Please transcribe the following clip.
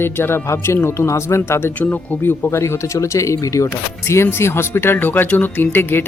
যারা ভাবছেন নতুন আসবেন তাদের জন্য খুবই উপকারী হতে চলেছে এই ভিডিওটা। সিএমসি হসপিটাল ঢোকার জন্য তিনটে গেট।